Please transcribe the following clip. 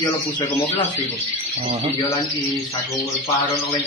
Yo lo puse como clásico. Y sacó el pájaro 90.